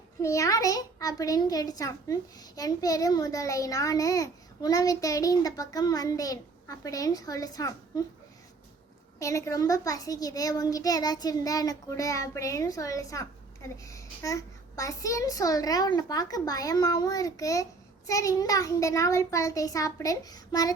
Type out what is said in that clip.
நீ யாரு அப்படின்னு கேட்டுச்சான். என் பேர் முதலை, நான் உணவை தேடி இந்த பக்கம் வந்தேன் அப்படின்னு சொல்லிச்சான். எனக்கு ரொம்ப பசிக்குது, உங்ககிட்ட ஏதாச்சும் இருந்தால் எனக்கு கொடு அப்படின்னு சொல்லிச்சான். அது பசின்னு சொல்கிற, உன்னை பார்க்க பயமாகவும் இருக்குது. சரி இந்தா இந்த நாவல் பழத்தை சாப்பிடுன்னு.